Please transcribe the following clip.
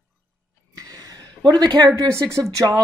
What are the characteristics of jaw